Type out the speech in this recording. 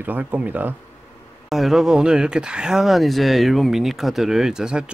할 겁니다. 자, 여러분 오늘 이렇게 다양한 이제 일본 미니카들을 이제